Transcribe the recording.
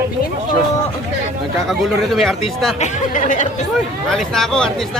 Tingin po. Nagkakagulo rito, may artista. Alis na ako, artista.